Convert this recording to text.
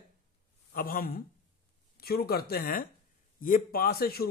अब हम शुरू करते हैं। ये पा से शुरू।